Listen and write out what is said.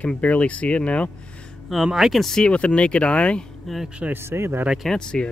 Can barely see it now. I can see it with the naked eye. Actually, I say that, I can't see it.